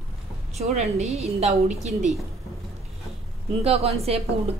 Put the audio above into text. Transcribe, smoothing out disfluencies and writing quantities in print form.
చూడండి, ఇందా ఉడికింది. ఇంకా కొంతసేపు.